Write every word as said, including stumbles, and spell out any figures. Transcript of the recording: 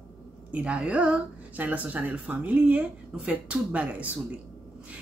E dayè, chanèl la son chanèl fanmi li ye, nou fè tout bagay sou li.